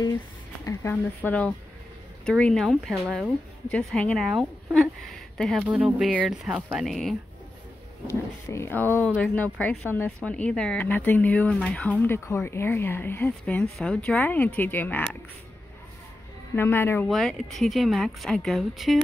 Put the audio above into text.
I found this little 3 gnome pillow just hanging out. They have little beards. How funny. Let's see. Oh, there's no price on this one either. Nothing new in my home decor area. It has been so dry in TJMaxx. No matter what TJ Maxx I go to,